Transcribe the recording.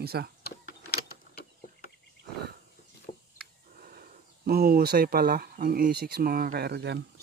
Isa. Mahusay pala ang A6 mga kaergan.